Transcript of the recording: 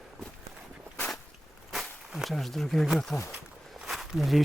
Chociaż drugiego to nie liczę.